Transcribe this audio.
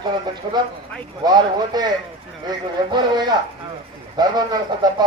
తెచ్చుకుందాం. వారు పోతే మీకు ఎవ్వరు పోయినా ధర్మం నడుస్తుంది తప్ప.